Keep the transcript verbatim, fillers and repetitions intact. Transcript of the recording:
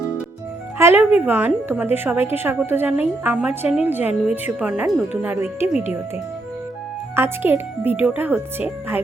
Hello everyone, তোমাদের সবাইকে স্বাগত জানাই আমার channel journey with সুপর্ণার নতুন আরও একটি ভিডিওতে। আজকের ভিডিওটা হচ্ছে ভাই।